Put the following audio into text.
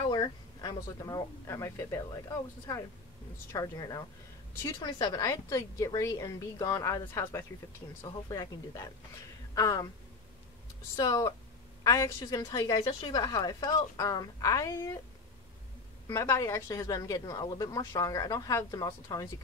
Hour. I almost looked at my Fitbit like, oh, what's the time? It's charging right now. 2:27. I have to get ready and be gone out of this house by 3:15, so hopefully I can do that. So I actually was going to tell you guys yesterday about how I felt. My body actually has been getting a little bit more stronger. I don't have the muscle tone, as you